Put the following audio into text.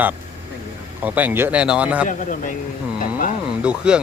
ครับ แต่งเยอะครับ ของแต่งเยอะแน่นอนนะครับ เครื่องก็โดนไปแสนบาท ดูเครื่อง